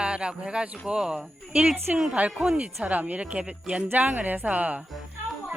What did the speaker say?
라고 해가지고 1층 발코니처럼 이렇게 연장을 해서.